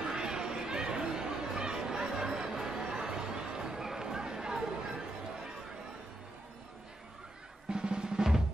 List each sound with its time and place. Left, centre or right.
0.0 s chatter: centre
7.7 s drum: right